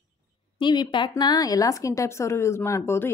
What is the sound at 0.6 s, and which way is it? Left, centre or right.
A woman's voice, left.